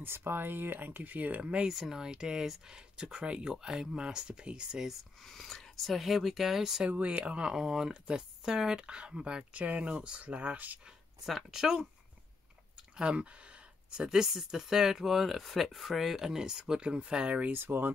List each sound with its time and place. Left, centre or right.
0.0 s speech: right
1.4 s speech: right
1.7 s speech: centre
5.3 s speech: centre
6.9 s speech: right
11.5 s speech: centre
12.9 s speech: right
17.5 s speech: right